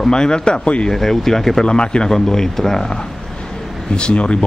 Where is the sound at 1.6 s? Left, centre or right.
Left.